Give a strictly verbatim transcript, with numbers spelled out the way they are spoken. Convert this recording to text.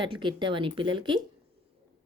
అట్లా కెట్టావా నీ పిల్లలకి?